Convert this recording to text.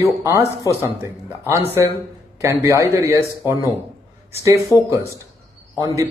You ask for something, the answer can be either yes or no. Stay focused on the